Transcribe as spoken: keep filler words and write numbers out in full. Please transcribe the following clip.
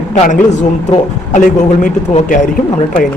ആണെങ്കിൽ zoom through അല്ലെങ്കിൽ Google meet through ഒക്കെ ആയിരിക്കും നമ്മുടെ ട്രെയിനിങ്.